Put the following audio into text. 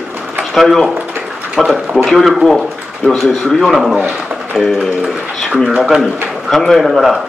期待を、またご協力を要請するようなものを、仕組みの中に考えながら。